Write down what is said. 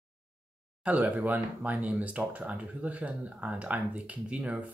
Hello everyone, my name is Dr. Andrew Hoolachan and I'm the convener